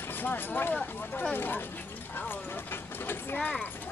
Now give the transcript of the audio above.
What's that?